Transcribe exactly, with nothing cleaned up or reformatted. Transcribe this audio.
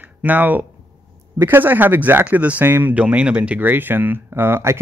Now, because I have exactly the same domain of integration, uh, I can